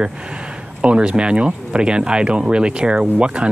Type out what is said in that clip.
Owner's manual, but again, I don't really care what kind